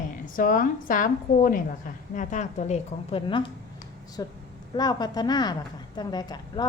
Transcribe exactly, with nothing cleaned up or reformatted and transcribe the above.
สองสามคู่นี่แหละค่ะ แนวทางตัวเลขของเพิ่นเนาะ สุดเล่าวพัฒนาล่ะค่ะจังใดกะรอ